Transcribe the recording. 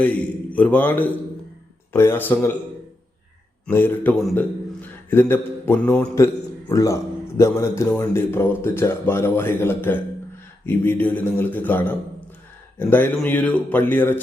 ഒരുപാട് പ്രയാസങ്ങൾ നേരിട്ടുകൊണ്ട് ഇതിന്റെ മുന്നോട്ട് ഉള്ള ഗമനത്തിന് വേണ്ടി പ്രവർത്തിച്ച ഭാരവാഹികളൊക്കെ ഈ വീഡിയോയിൽ നിങ്ങൾക്ക് കാണാം. എന്തായാലും ഈ ഒരു പള്ളിയറ.